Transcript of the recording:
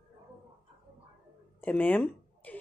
تمام.